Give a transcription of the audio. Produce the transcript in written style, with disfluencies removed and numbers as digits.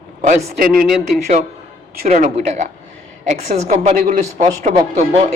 Western union 394 টাকা। Exchange কোম্পানিগুলির স্পষ্ট বক্তব্য,